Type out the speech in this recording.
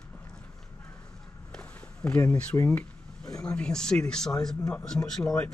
Again, this wing, I don't know if you can see this size, not as much light.